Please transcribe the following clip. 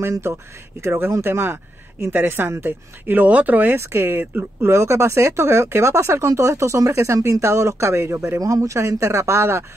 Y creo que es un tema interesante. Y lo otro es que luego que pase esto, ¿qué va a pasar con todos estos hombres que se han pintado los cabellos? Veremos a mucha gente rapada.